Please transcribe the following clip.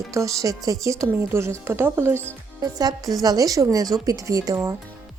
Тож це тісто мені дуже сподобалось. Рецепт залишу внизу під відео.